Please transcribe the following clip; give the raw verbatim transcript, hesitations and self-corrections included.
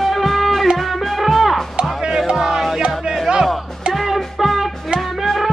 はやめろ。安倍はやめろ。原発やめろ。